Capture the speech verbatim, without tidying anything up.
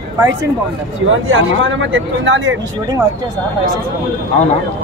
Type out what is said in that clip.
Fight scene బాగుంటుంది. శివాజీ అభిమానం అంటే ఎట్లుండాలి? షూటింగ్ వర్క్ చేసా, ఫైట్ సీన్స్ బాగుంటుంది. అవునా?